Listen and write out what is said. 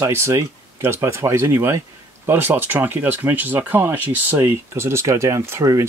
AC, goes both ways anyway. But I just like to try and keep those conventions. I can't actually see because I just go down through.